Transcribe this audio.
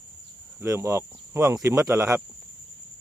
เริ่มออกห่วงสิมดแล้วล่ะครับ